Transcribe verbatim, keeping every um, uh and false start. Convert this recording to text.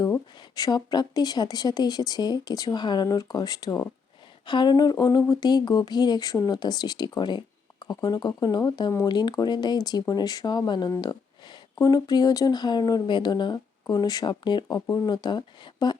সব প্রাপ্তির সাথে সাথে এসেছে কিছু হারানোর কষ্ট। হারানোর অনুভূতি গভীর এক শূন্যতা সৃষ্টি করে। কখনো কখনো তা মলিন করে দেয় জীবনের সব আনন্দ। কোনো প্রিয়জন হারানোর বেদনা, কোনো স্বপ্নের অপূর্ণতা বা।